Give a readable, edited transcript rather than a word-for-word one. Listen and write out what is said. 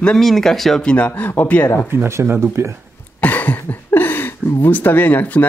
Na minkach się opiera. Opina się na dupie. W ustawieniach przynajmniej.